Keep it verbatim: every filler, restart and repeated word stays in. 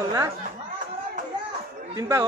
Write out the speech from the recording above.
হ'ল না? তিন পাক।